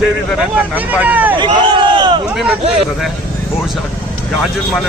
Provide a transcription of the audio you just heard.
ಸೇರಿದ್ದಾರೆ ಅಂತ ನನ್ನ ಬಾಯಿಂದ ಮುಂದಿನ ಬಹುಶಃ ಗಾಜಿನ ಮನೆ.